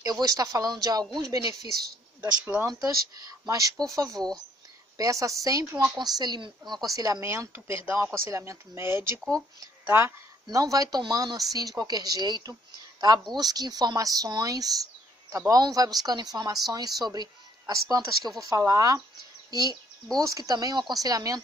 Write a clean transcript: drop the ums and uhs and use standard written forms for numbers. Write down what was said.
Eu vou estar falando de alguns benefícios das plantas, mas por favor, peça sempre um aconselhamento, perdão, um aconselhamento médico, tá? Não vai tomando assim de qualquer jeito, tá? Busque informações, tá bom? Vai buscando informações sobre as plantas que eu vou falar e busque também um aconselhamento.